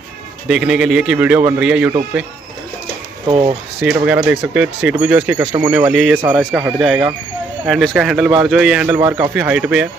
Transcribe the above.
देखने के लिए कि वीडियो बन रही है यूट्यूब पे। तो सीट वगैरह देख सकते हो, सीट भी जो इसकी कस्टम होने वाली है, ये सारा इसका हट जाएगा। एंड इसका हैंडल बार जो है, ये हैंडल बार काफ़ी हाइट पे है।